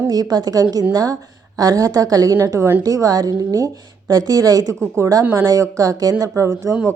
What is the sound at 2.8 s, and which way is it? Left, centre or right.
A woman's voice, right.